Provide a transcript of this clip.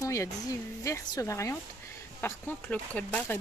Il y a diverses variantes. Par contre, le code barre est